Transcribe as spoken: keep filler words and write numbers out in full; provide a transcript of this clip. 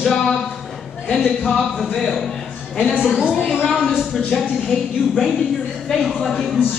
Job than to cob the veil. And as the world around us projected hate, you reined in your faith like it was.